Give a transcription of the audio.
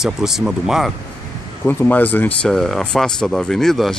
Se aproxima do mar, quanto mais a gente se afasta da avenida,